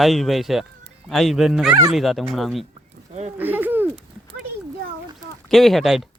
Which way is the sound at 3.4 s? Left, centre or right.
Centre.